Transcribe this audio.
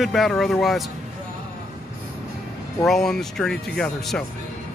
Good, bad, or otherwise, we're all on this journey together. So.